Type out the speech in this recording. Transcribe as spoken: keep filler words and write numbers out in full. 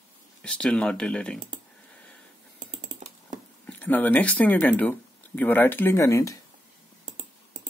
It's still not deleting. Now the next thing you can do, give a right click on it.